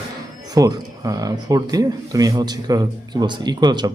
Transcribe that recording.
4, 4 দিয়ে তুমি হচ্ছে কি বলছি, ইকুয়াল চাপ।